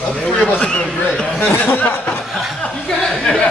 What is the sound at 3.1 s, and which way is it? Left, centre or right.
Speech, centre.